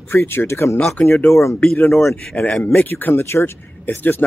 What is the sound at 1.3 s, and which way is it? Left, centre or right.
Speech, left.